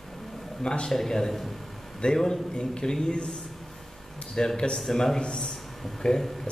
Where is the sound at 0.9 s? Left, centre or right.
Centre.